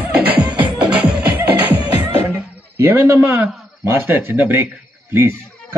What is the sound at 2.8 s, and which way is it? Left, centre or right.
A man's voice, right.